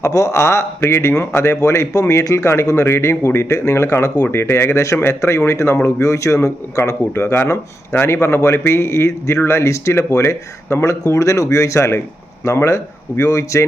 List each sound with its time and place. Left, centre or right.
0.0 s speech: left